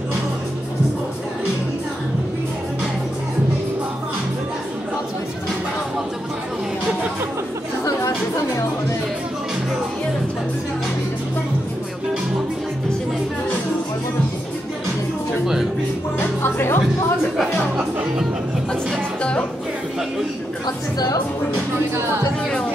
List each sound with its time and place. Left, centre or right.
16.4 s music: left